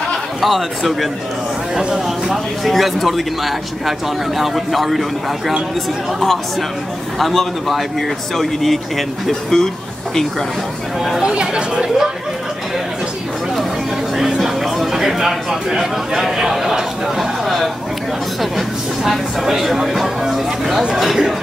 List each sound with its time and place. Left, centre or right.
0.4 s speech: centre
1.8 s speech: centre
2.6 s speech: centre
6.1 s speech: centre
11.1 s speech: right
14.4 s a sound: centre
19.0 s speech: centre